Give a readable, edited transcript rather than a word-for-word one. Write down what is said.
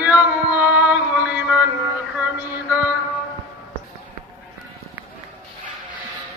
الله لمن حمده.